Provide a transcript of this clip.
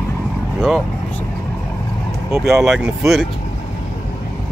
Yup. Hope y'all liking the footage.